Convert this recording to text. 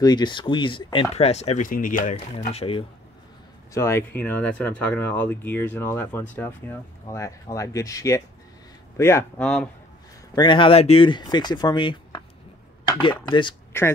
Just squeeze and press everything together. Let me show you. So like, you know, that's what I'm talking about, all the gears and all that fun stuff, you know, all that good shit. But yeah, we're gonna have that dude fix it for me. Get this.